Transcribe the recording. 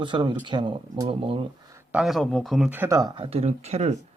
것처럼 이렇게 뭐 땅에서 뭐 금을 캐다 할 때 이런 캐를.